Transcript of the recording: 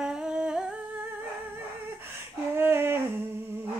Yeah.